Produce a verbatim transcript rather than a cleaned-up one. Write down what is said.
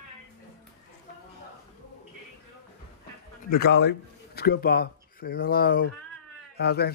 Nicole, it's Grandpa. Say hello. How's things?